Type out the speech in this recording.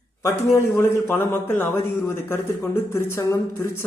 பட்டினியால் இவ்வுலகில் பல மக்கள் அவதியுறுவதை கருத்தில் கொண்டு திருச்சங்கம்.